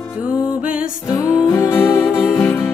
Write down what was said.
Du bist du.